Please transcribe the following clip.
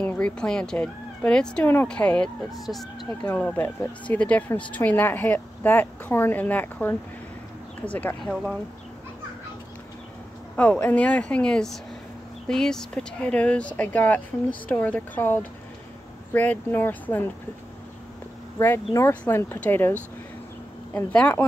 Replanted, but it's doing okay. It's just taking a little bit. But see the difference between that corn and that corn, because it got hailed on. Oh, and the other thing is, these potatoes I got from the store. They're called Red Northland potatoes, and that one.